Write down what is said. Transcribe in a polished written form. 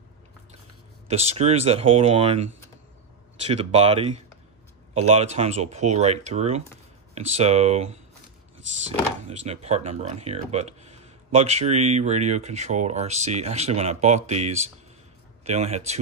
The screws that hold on to the body a lot of times will pull right through. And so, let's see, there's no part number on here, but luxury radio controlled RC. Actually, when I bought these, they only had two.